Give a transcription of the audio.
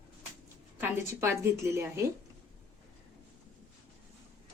कांद्याची पात घेतलेली आहे.